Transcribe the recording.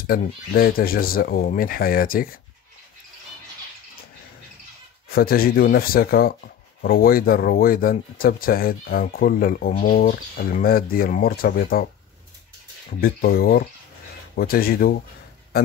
لا يتجزأ من حياتك، فتجد نفسك رويدا رويدا تبتعد عن كل الأمور المادية المرتبطة بالطيور، وتجد.